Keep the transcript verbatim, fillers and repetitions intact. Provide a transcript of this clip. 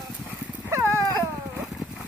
Oh.